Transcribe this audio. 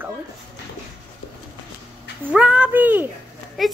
Going. Robbie! It's